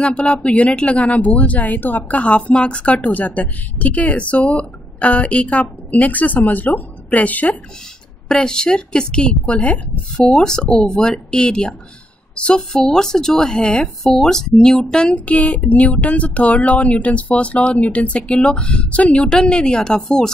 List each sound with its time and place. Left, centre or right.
0.0 s speech: centre
8.3 s speech: centre
15.1 s speech: left